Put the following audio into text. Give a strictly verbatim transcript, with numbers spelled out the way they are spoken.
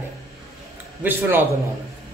Viswanathan Anand.